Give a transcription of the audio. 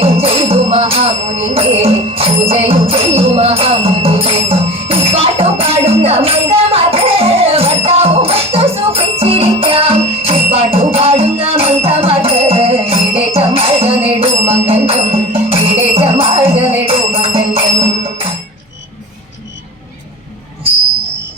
ചെയ്തു മഹാമുനിയെ, പൂജയും ചെയ്തു മഹാമുനിയെ. ഇപ്പാട്ടു പാടുന്ന മംഗമാർക്ക് ഭർത്താവും മൊത്തം സുഖിച്ചിരിക്കാം. ഇപ്പാട്ടു പാടുന്ന മംഗമാർക്ക് ഇടേറ്റം വാഴ്ക നെടുമംഗല്യം, ഇടേറ്റം വാഴ്ക നെടുമംഗല്യം.